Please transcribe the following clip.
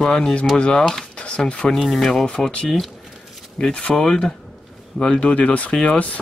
One is Mozart, Symphony numero 40, Gatefold, Valdo de los Rios.